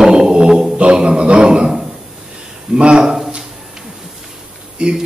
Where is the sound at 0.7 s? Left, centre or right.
Right.